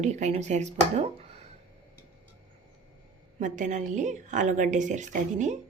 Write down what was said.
ಕಾಯಿನೂ ಸೇರಿಸ್ಬೋದು. ಮತ್ತು ನಾನಿಲ್ಲಿ ಆಲೂಗಡ್ಡೆ ಸೇರಿಸ್ತಾ ಇದ್ದೀನಿ.